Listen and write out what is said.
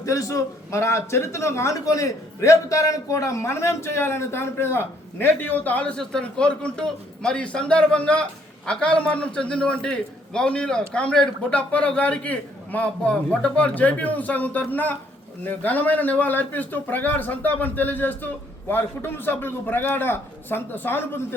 తెలుసు. మరి ఆ చరిత్రను ఆనుకొని రేపు తరానికి కూడా మనమేం చేయాలనే దాని మీద నేటి యువత ఆలోచిస్తారని కోరుకుంటూ, మరి ఈ సందర్భంగా అకాల మరణం చెందినటువంటి గౌనీయులు కామ్రేడ్ బుడ్డ అప్పారావు గారికి మా బొడ్డపాడు జైభీం సంఘం తరఫున ఘనమైన నివాళులు అర్పిస్తూ ప్రగాఢ సంతాపాన్ని తెలియజేస్తూ వారి కుటుంబ సభ్యులకు ప్రగాఢ సానుభూతిని.